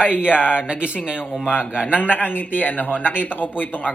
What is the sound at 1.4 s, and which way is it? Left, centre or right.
Speech, left.